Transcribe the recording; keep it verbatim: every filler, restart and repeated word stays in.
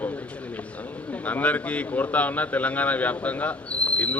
అందరికీ కోరుతా ఉన్నా, తెలంగాణ వ్యాప్తంగా హిందూ.